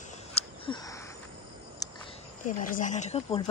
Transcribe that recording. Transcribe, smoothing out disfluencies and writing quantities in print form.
त्यही भएर जान आँटेको। भोलि।